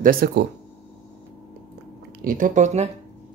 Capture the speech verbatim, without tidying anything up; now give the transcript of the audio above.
Dessa cor. Então pronto, né?